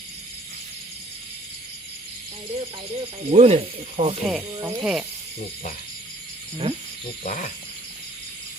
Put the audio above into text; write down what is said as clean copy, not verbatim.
ไปเด้อไปเด้อไปเด้อ อุ้ยเนี่ย ของแท้ของแท้ ลูกปลา ลูกปลา